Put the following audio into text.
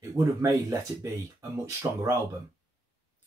It would have made Let It Be a much stronger album.